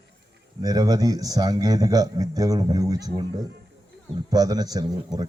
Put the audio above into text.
നിരവധി സാങ്കേതിക വിദ്യകൾ ഉപയോഗിച്ചുകൊണ്ട് ഉൽപാദന ചെലവ് കുറയ്ക്കും.